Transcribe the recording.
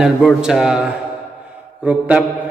Board sa rooftop.